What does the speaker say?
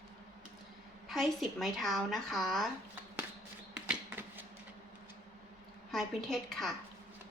ไพ่10ไม้เท้านะคะ High Priestess ค่ะ